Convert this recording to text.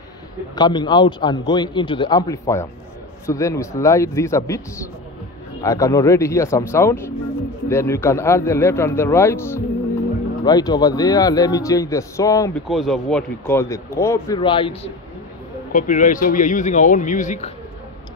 Coming out and going into the amplifier. So then we slide this a bit. I can already hear some sound. Then we can add the left and the right. Right over there. Let me change the song because of what we call the copyright. Copyright. So we are using our own music.